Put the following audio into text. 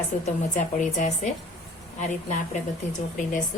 તો મજા પડી જશે. આ રીતના આપણે બધી ચોપડી લેશું.